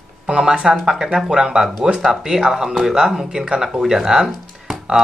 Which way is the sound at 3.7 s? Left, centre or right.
Centre.